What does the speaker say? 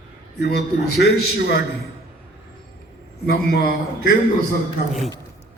ಇವತ್ತು ವಿಶೇಷವಾಗಿ ನಮ್ಮ ಕೇಂದ್ರ ಸರ್ಕಾರ.